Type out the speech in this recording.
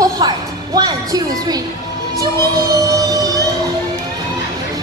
Heart. One, two, three.